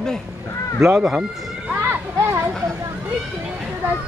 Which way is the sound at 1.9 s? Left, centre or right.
Right.